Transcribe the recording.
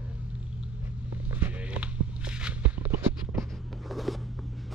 J.